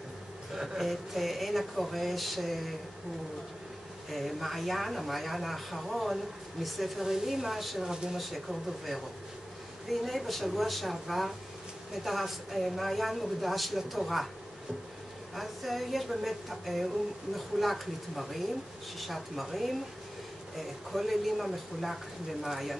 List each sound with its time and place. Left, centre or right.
0.7 s a woman's voice: centre
4.1 s a woman's voice: centre
7.8 s speech: centre
8.2 s a woman's voice: centre
15.3 s a woman's voice: centre